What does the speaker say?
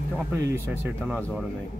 Tem uma playlist aí acertando as horas aí.